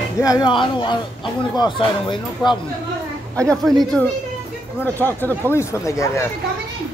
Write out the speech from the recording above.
Yeah, I'm gonna go outside and wait. No problem. I definitely need to. I'm gonna talk to the police when they get here.